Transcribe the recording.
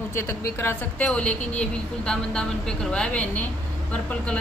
ऊंचे तक भी करा सकते हो, लेकिन ये बिल्कुल दामन दामन पे करवाया बहन ने। Purple colour.